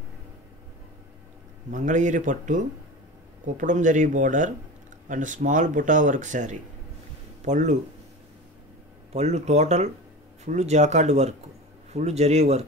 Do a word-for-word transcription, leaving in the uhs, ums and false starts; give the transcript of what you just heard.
Mangalagiri పట్టు, Kuppadam zari border and small buta work sari. పళ్ళు పళ్ళు total full jacquard work, full zari work.